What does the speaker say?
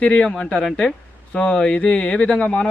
అంటారంటే. సో ఇది ఏ విధంగా మానవ